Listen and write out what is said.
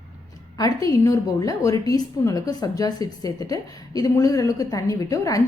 அடுத்து இன்னொரு பவுலில் ஒரு டீஸ்பூன் அளவுக்கு சப்ஜா சீட்ஸ் சேர்த்துட்டு இது முழுகிற அளவுக்கு தண்ணி விட்டு ஒரு 5